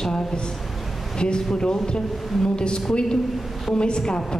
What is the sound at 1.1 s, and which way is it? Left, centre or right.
A woman's voice, left.